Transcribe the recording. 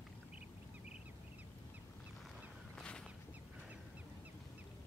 (no speech)